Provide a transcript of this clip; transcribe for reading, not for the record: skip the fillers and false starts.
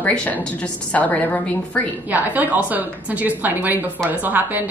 To just celebrate everyone being free. Yeah, I feel like also since she was planning a wedding before this all happened,